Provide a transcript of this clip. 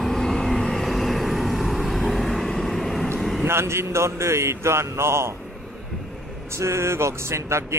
南京東路一段の中国信託銀。